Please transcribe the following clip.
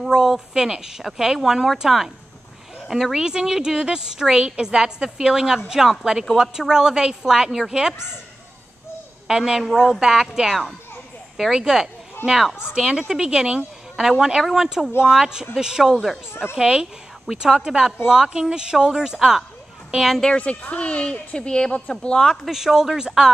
Roll, finish. Okay, one more time. And the reason you do this straight is that's the feeling of jump. Let it go up to releve, flatten your hips, and then roll back down. Very good. Now, stand at the beginning, and I want everyone to watch the shoulders, okay? We talked about blocking the shoulders up, and there's a key to be able to block the shoulders up.